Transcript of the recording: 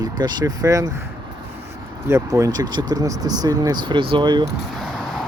Шифенг, япончик 14-сильний з фрезою.